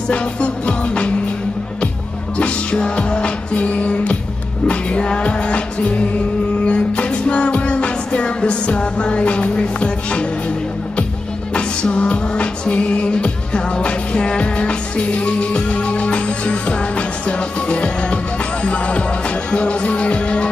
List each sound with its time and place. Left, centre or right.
0.1 s music: left
2.3 s music: left
11.5 s music: left